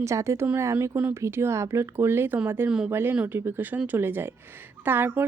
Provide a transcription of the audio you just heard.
যাতে তোমরা আমি কোনো ভিডিও আপলোড করলেই তোমাদের মোবাইলে নোটিফিকেশন চলে যায়। তারপর।